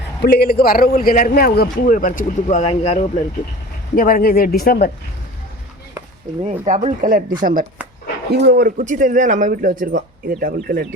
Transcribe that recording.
பிள்ளைகளுக்கு வர்றவங்களுக்கு எல்லாருக்குமே அவங்க பூ பறித்து கொடுத்துக்குவாங்க. இங்கே கருவேப்பிலை இருக்குது. இங்கே பாருங்கள், இது டிசம்பர், இது double colour December. இவங்க ஒரு குச்சி தந்து தான் நம்ம வீட்டில் வச்சுருக்கோம். இது டபுள் கலர்.